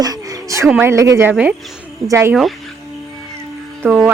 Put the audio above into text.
সময় লেগে যাবে। যাই হোক, তো।